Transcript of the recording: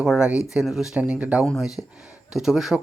করার আগেই সেন একটু স্ট্যান্ডিংটা ডাউন হয়েছে। তো চোখের।